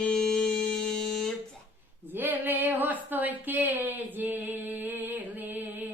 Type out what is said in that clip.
Їли гостойки, їли.